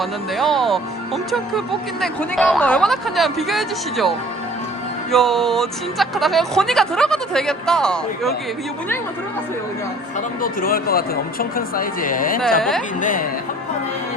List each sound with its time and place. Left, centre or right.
0.0 s speech: centre
5.1 s speech: centre
10.4 s speech: left